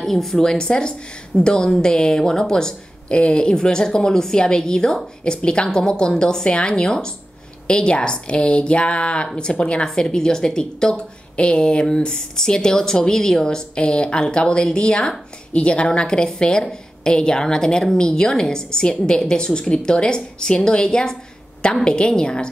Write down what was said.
Influencers, donde, bueno, pues influencers como Lucía Bellido explican cómo con 12 años ellas ya se ponían a hacer vídeos de TikTok, 7, 8 vídeos al cabo del día, y llegaron a crecer, llegaron a tener millones de suscriptores siendo ellas tan pequeñas.